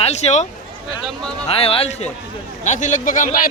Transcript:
હાલશે હો. હા, એ હાલશે. નાથી લગભગ આમ.